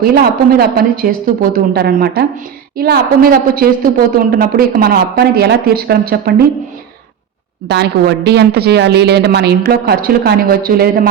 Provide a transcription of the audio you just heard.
ఇలా అప్పు మీద అప్పు అనేది చేస్తూ పోతూ ఉంటారనమాట. ఇలా అప్పు మీద అప్పు చేస్తూ పోతూ ఉంటున్నప్పుడు ఇక మనం అప్పు అనేది ఎలా తీర్చగలం చెప్పండి? దానికి వడ్డీ ఎంత చేయాలి, లేదంటే మన ఇంట్లో ఖర్చులు కానివ్వచ్చు, లేదంటే.